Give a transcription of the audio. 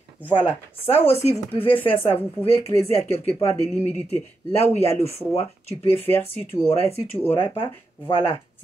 Voilà, ça aussi, vous pouvez faire ça. Vous pouvez creuser à quelque part de l'humidité. Là où il y a le froid, tu peux faire si tu auras, si tu auras pas. Voilà.